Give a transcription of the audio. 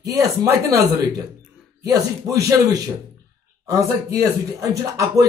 کیس مدِ نظر رٔٹِتھ، کیسٕچ پوزیشن وٕچھِتھ۔ اہن سا، کیس وٕچھِتھ، أمۍ چھُنہٕ اَکوے۔